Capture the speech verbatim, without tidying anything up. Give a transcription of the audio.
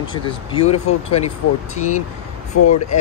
To this beautiful twenty fourteen Ford.